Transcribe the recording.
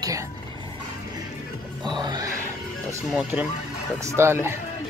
Посмотрим, как стали.